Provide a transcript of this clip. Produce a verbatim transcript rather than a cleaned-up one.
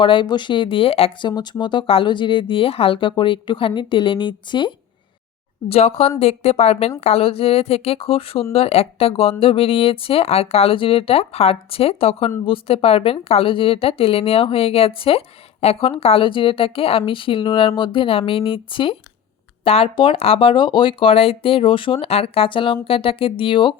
কড়াই বসিয়ে দিয়ে এক চামচ মতো কালো জিরে দিয়ে হালকা করে একটুখানি টেলে নিচ্ছি। যখন দেখতে পারবেন কালো জিরে থেকে খুব সুন্দর একটা গন্ধ বেরিয়েছে আর কালো জিরেটা ফাটছে, তখন বুঝতে পারবেন কালো জিরেটা টেলে নেওয়া হয়ে গেছে। এখন কালো জিরেটাকে আমি শিলনোড়ার মধ্যে নামিয়ে নিচ্ছি। তারপর আবারও ওই কড়াইতে রসুন আর কাঁচা লঙ্কাটাকে দিয়েও।